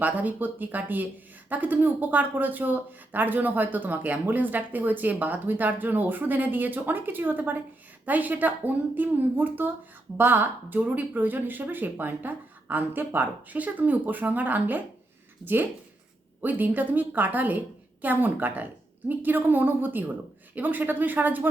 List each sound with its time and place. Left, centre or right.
0.0 s speech: right
16.4 s speech: right